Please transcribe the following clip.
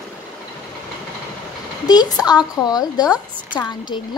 These are called the standing